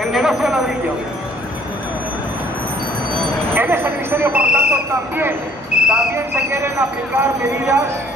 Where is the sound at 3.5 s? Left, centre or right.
Right.